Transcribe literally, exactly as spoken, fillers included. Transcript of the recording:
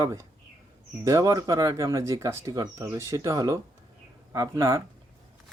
তবে ব্যবহার করার আগে আপনার যে কাজটি করতে হবে সেটা হলো আপনার।